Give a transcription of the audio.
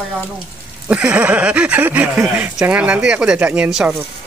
Jangan, nanti aku dadak nyensor.